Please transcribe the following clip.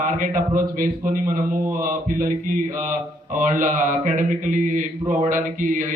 Target approach వేసుకొని మనము పిల్లలకి వాళ్ళ అకాడమికలీ ఇంప్రూవ్ అవ్వడానికి.